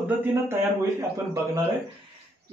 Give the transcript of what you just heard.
पद्धतीनं तयार होईल हे आपण बघणार आहे.